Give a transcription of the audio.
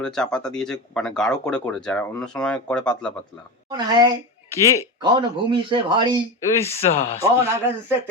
চা পাতা দিয়েছে, মানে গাঢ় করে করেছে, আর অন্য সময় করে পাতলা পাতলা। कौन है? কি? कौन भूमि से भारी, कौन आंगन से।